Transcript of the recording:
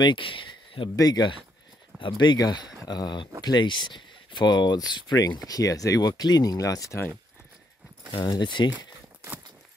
Make a bigger place for spring here. They were cleaning last time. Let's see.